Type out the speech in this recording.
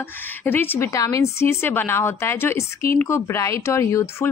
Rich vitamin C से बना होता है जो स्किन को ब्राइट और यूथफुल।